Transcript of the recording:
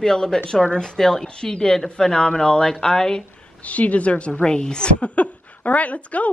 Be a little bit shorter still. She did phenomenal. She deserves a raise. All right, let's go.